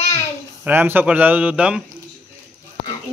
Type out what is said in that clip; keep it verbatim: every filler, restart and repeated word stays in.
Rhymes ఒకటి చదువు చూద్దాం.